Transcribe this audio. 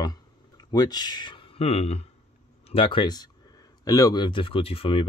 Which, that creates a little bit of difficulty for me.